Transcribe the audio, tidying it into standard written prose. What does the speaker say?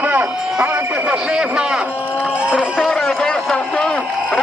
Antifascizma! Prostora je dosti.